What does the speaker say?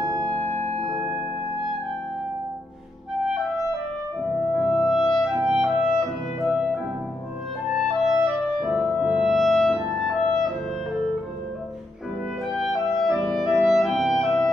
(no speech)